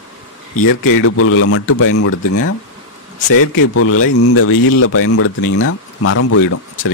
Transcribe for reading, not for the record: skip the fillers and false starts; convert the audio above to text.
இயற்கை இடுபொருள்களை மட்டும் பயன்படுத்துங்க. செயற்கை பொருள்களை இந்த வெயிலில் பயன்படுத்துனீங்கன்னா மரம் போயிடும். சரி.